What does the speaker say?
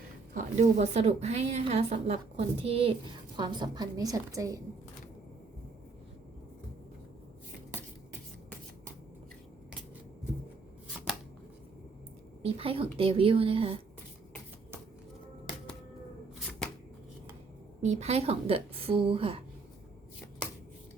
ขอดูบทสรุปให้นะคะสำหรับคนที่ความสัมพันธ์ไม่ชัดเจน มีไพ่ของ Devil นะคะ มีไพ่ของ The Fool ค่ะ